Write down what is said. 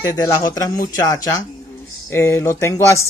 De las otras muchachas. Lo tengo así.